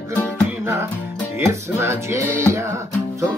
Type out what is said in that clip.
Grudina, jest nadzieja, to.